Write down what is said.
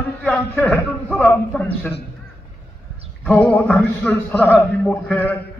않게 해준 사람 당신, 더 당신을 사랑하지 못해.